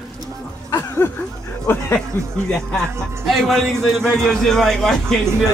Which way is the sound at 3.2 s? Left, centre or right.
Centre.